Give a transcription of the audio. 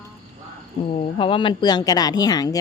โอ้เพราะว่ามันเปลืองกระดาษที่หางใช่